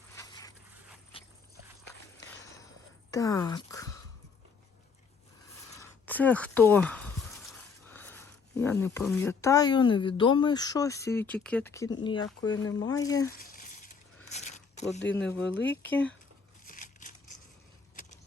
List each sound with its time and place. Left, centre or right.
0.1 s zipper: centre
3.1 s speech: centre
5.7 s speech: centre
13.4 s a sound: left
14.3 s mechanisms: centre
15.1 s speech: centre
15.4 s speech: left
15.7 s speech: centre
16.6 s a sound: left